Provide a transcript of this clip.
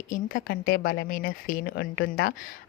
ఇంతకంటే బలమైన సీన్ ఉంటుందా?